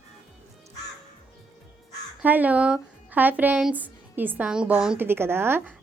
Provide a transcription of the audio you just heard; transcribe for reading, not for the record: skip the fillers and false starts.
Hello hi friends, ఈ song బాగుంటుంది కదా.